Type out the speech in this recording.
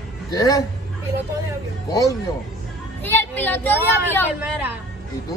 ¿Qué? Piloto de avión. Coño. Y el piloto de avión. Enfermera. ¿Y tú?